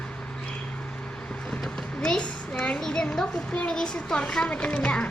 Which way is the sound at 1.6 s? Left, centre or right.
Centre.